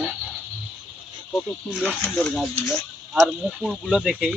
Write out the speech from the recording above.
কত সুন্দর সুন্দর গাছগুলো, আর মুকুলগুলো দেখেই।